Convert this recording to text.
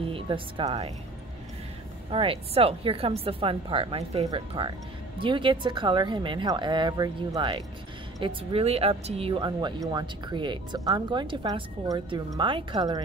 The sky. All right, so here comes the fun part, my favorite part. You get to color him in however you like. It's really up to you on what you want to create. So I'm going to fast forward through my coloring.